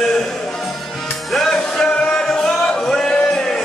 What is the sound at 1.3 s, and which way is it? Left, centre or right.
Music, centre.